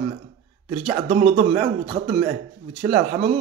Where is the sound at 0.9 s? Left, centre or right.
Right.